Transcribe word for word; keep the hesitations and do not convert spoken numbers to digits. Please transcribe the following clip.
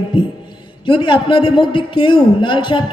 যদি আপনাদের মধ্যে কেউ লাল সাহেব।